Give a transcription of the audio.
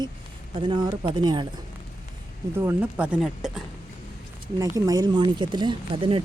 16, 17, இது ஒன்று 18. இன்னைக்கு மயில் மாணிக்கத்தில் 18.